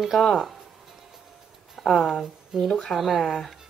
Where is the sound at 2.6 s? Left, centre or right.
Left.